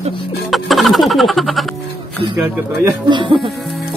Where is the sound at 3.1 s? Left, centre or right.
Centre.